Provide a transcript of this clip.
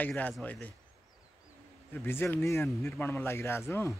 लागिरहेको छौँ अहिले। यो भिजेल निर्माणमा लागिरहेको छौँ।